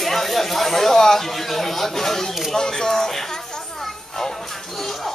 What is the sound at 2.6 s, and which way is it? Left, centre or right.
Speech, left.